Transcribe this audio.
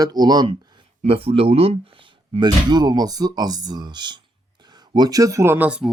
Olan mef'ul lehunun mecrur olması azdır. Ve kethura nasbuhu.